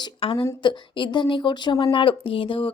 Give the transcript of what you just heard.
అనంత్ ఇద్దరిని కూర్చోమన్నాడు. ఏదో.